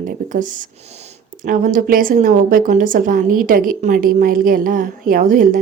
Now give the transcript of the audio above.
Because ಆ ಒಂದು ಪ್ಲೇಸಿಗೆ ನಾವು ಹೋಗಬೇಕು ಅಂದರೆ ಸ್ವಲ್ಪ ನೀಟಾಗಿ ಮಡಿ ಮೈಲ್ಗೆ ಎಲ್ಲ ಯಾವುದೂ ಇಲ್ದಂಗೆ.